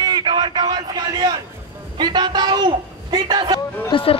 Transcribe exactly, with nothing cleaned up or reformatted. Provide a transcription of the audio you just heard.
Kawan-kawan sekalian, kita tahu kita Peserta.